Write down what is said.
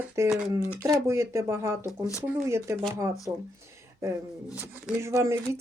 Требуєте багато, контролюєте багато. Між вами.